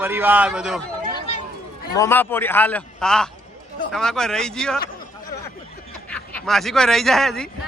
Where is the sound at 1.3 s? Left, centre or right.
Centre.